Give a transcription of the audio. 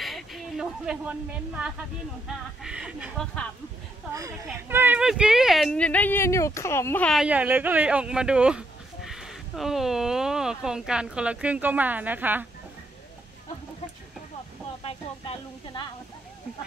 พี่หนูเป็นคนเม้นมาค่ะพี่หนูนาหนูก็ขำท้องจะแข็ง ไม่เมื่อกี้เห็นได้ยินอยู่ขำฮาใหญ่เลยก็เลยออกมาดู โอ้โห โครงการคนละครึ่งก็มานะคะ บอกไปโครงการลุงชนะ